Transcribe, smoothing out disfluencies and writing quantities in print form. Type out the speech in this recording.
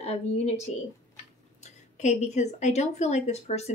Of unity. Okay, because I don't feel like this person